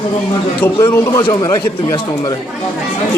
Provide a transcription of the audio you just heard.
Toplayan oldu mu acaba, merak ettim gerçekten onları.